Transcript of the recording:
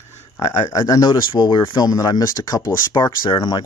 I noticed while we were filming that I missed a couple of sparks there, and I'm like,